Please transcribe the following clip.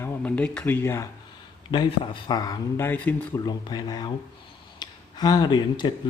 มันได้เคลียร์ ได้สะสางได้สิ้นสุดลงไปแล้ว5เหรียญ7